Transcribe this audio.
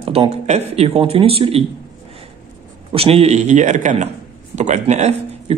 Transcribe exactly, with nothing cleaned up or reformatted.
Donc f est continue sur I. وشنو هي I؟ هي R كاملة. Donc عندنا f.